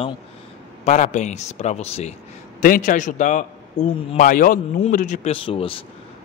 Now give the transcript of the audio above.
Parabéns para você. Tente ajudar o maior número de pessoas.